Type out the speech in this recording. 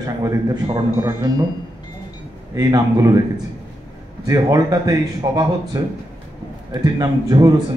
সাংবাদিকদের স্মরণ করার জন্য এই নামগুলো রেখেছি। যে হলটাতে এই সভা হচ্ছে এটির নাম জহুর হোসেন।